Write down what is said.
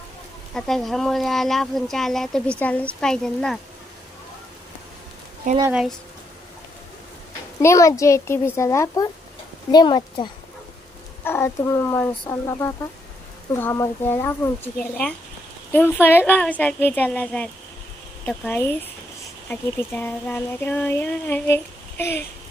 आता घामोळ्या आल्या, फुंच्या आल्या तर भिजायलाच पाहिजे ना, हे ना गाईस? लय मज्जा येते भिजायला, पण लय मज्जा. तुम्ही माणसांना बाबा घामर गेला, फुंची गेल्या, तुम्ही परत पावसात भिजायला जाल. तर काहीच आधी भिजायला जाणार आहे.